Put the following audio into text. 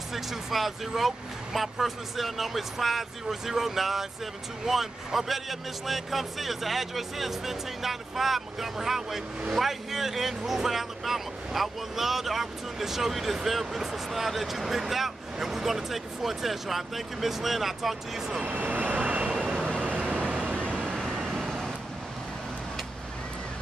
6250. My personal cell number is 500-9721. Or better yet, Miss Lynn, come see us. The address is 1595 Montgomery Highway, right here in Hoover, Alabama. I would love the opportunity to show you this very beautiful style that you picked out, and we're going to take it for a test drive. Thank you, Miss Lynn. I'll talk to you soon.